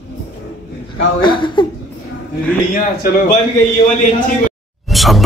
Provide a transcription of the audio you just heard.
क्या हो गया? चलो बन गई ये वाली अच्छी। सब।